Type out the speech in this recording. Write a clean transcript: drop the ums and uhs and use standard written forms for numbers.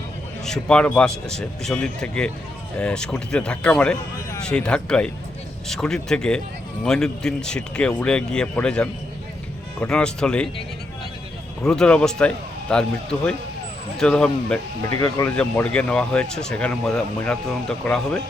Super bus এসে পিছন দিক থেকে স্কুটিতে ধাক্কা মারে। সেই ধাক্কায় স্কুটির থেকে মঈনুদ্দিন ছিটকে উড়ে গিয়ে পড়ে যান। ঘটনাস্থলেই গুরুতর অবস্থায় তার মৃত্যু হয়। মৃতদেহ মেডিকেল কলেজে মর্গে নেওয়া হয়েছে, সেখানে ময়নাতদন্ত করা হবে।